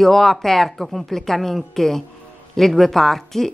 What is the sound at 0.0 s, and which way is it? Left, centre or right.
A woman's voice, centre.